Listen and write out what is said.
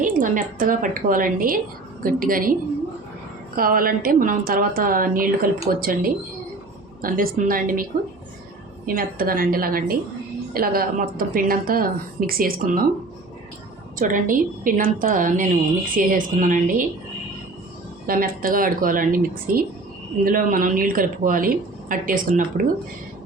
ఇలా మెత్తగా పట్టుకోవాలండి గట్టిగాని. కావాలంటే మనం తర్వాత నీళ్లు కలుపుకోవచ్చండి. కనిపిస్తుందా అండి మీకు? ఈ మెత్తగానండి ఇలాగండి. ఇలాగ మొత్తం పిండి అంతా మిక్స్ చేసుకుందాం. చూడండి, పిండి అంతా నేను మిక్స్ చేసేసుకున్నానండి. ఇలా మెత్తగా ఆడుకోవాలండి మిక్సీ. ఇందులో మనం నీళ్ళు కలుపుకోవాలి అట్టేసుకున్నప్పుడు.